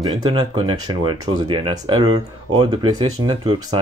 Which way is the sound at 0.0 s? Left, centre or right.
Centre.